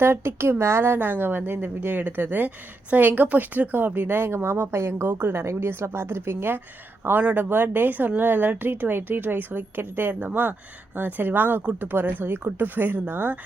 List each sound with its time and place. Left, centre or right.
0.0 s a woman's voice: right
7.2 s a woman's voice: right